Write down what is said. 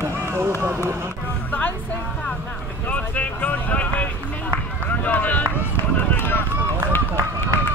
But I'm so proud now. Go on, Tim. Go on, Jamie. Well done.